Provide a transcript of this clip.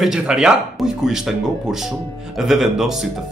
Vegetarian? Ujku ishte ngopur shumë dhe vendosi të.